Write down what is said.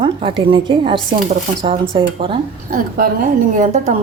பாட்டி இன்றைக்கி அரிசியும் பருப்பும் சாதம் செய்ய போகிறேன். அதுக்கு பாருங்கள், நீங்கள் எந்த டம்ளர்.